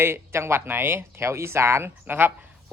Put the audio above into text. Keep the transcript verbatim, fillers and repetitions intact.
จังหวัดไหนแถวอีสานนะครับ